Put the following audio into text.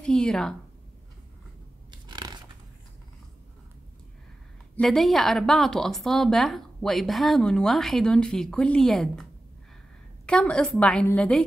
كثيرة. لدي 4 أصابع وإبهام واحد في كل يد. كم إصبع لديك؟